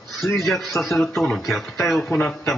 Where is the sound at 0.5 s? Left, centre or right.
Centre.